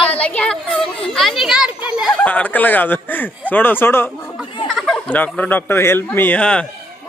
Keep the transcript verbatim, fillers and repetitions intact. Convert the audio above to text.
आणि अडकलं. अडकलं का अजून? सोडो सोडो. Doctor, doctor, help me. हा.